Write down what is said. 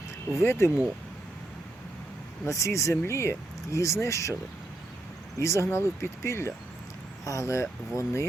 Видиму на цій землі, її знищили, її загнали в підпілля. Але вони